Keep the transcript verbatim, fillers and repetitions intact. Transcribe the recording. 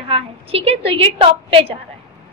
है, ठीक है। तो ये टॉप पे जा रहा है।